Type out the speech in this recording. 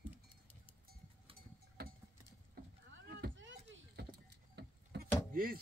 هیچ.